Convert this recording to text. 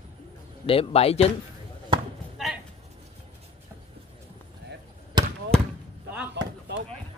Điểm 7-9.